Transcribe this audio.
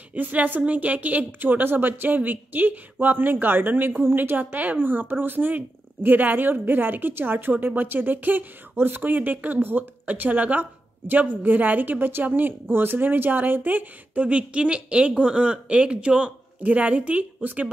इस लेसन में क्या है कि एक छोटा सा बच्चा है विक्की, वो अपने गार्डन में घूमने जाता है। वहाँ पर उसने गिलहरी और गिलहरी के चार छोटे बच्चे देखे और उसको ये देखकर बहुत अच्छा लगा। जब गिलहरी के बच्चे अपने घोंसले में जा रहे थे तो विक्की ने एक जो गिलहरी थी उसके।